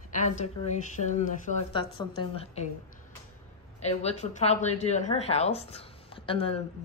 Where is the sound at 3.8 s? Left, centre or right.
Left.